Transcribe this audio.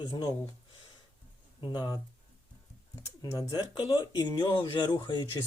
Знову на дзеркало, і в нього вже рухаючись.